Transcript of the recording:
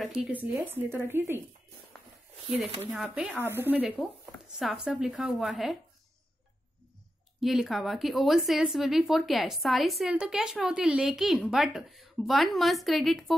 रखी किस लिए, इसलिए तो रखी थी। ये देखो यहाँ पे आप बुक में देखो साफ साफ लिखा हुआ है, ये लिखा हुआ कि all sales will be for cash, सारी सेल तो कैश में होती है, लेकिन but 1 month credit for।